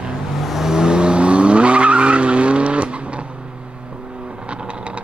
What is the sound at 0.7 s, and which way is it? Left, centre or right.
Vehicle, right.